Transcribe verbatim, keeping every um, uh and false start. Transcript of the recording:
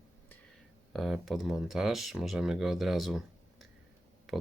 Pod montaż. Możemy go od razu.